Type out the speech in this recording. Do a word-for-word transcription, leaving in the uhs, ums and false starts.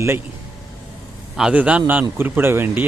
இல்லை. அதுதான் நான் குறிப்பிட வேண்டிய.